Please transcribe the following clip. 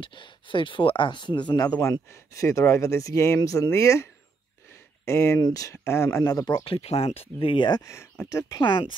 Food for us. And there's another one further over. There's yams in there and another broccoli plant there. I did plant